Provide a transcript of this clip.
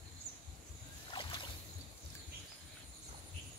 (no speech)